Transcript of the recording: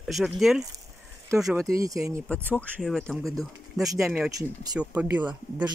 Жердель. Тоже, вот видите, они подсохшие в этом году. Дождями очень все побило.